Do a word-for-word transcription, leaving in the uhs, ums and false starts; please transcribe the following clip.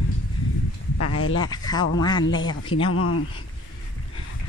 ไปละเข้าม่านแล้วพี่น้อง